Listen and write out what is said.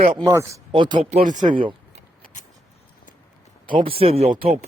Yapmaz. O topları seviyor. Top seviyor, top.